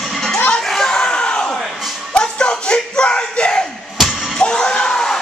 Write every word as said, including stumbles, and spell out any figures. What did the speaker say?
Let's go! Let's go, keep grinding! Pull it up!